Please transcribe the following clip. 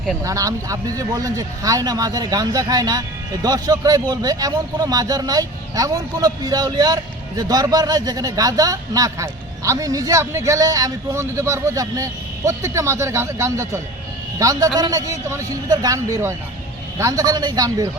কেন? না না, আপনি যে বললেন যে খায় না মাজারে, গাঞ্জা খায় না, এই দর্শকরাই বলবে এমন কোনো মাজার নাই, এমন কোনো পীরাউলিয়ার যে দরবার নাই যেখানে গাঁজা না খায়। আমি নিজে আপনি গেলে আমি প্রমাণ দিতে পারবো যে আপনি প্রত্যেকটা মাজারে গাঞ্জা চলে। গাঞ্জা চলে নাকি মানে শিল্পীদের গান বের হয় না, গাঞ্জা খেলে নাকি গান বের হয়।